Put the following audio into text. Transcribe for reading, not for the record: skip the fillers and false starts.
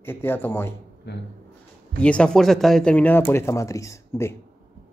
Este átomo ahí. Claro. Y esa fuerza está determinada por esta matriz, D.